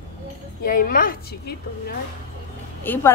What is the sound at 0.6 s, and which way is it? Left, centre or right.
A woman's voice, left.